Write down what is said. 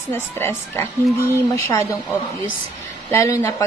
Na stress ka, hindi masyadong obvious. Lalo na pag